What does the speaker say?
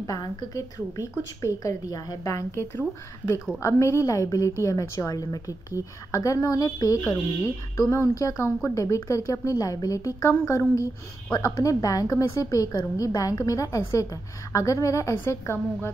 Bank के through भी कुछ पे कर दिया है। बैंक के थ्रू देखो, अब मेरी लाइबिलिटी है मैच्योर लिमिटेड की, अगर मैं उन्हें पे करूँगी तो मैं उनके अकाउंट को डेबिट करके अपनी लाइबिलिटी कम करूँगी और अपने बैंक में से पे करूँगी। बैंक मेरा एसेट है, अगर मेरा एसेट कम होगा।